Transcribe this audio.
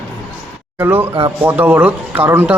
গেল পথ অবরোধ। কারণটা।